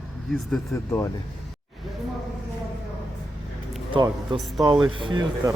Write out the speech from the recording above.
Їздити далі. Так, достали фільтр.